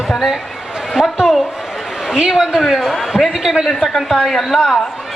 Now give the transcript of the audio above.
ಮತ್ತು ಈ ಒಂದು ವೇದಿಕೆ ಮೇಲೆ ಇರ್ತಕ್ಕಂಥ ಎಲ್ಲ.